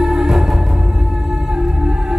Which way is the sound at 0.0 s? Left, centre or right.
Centre.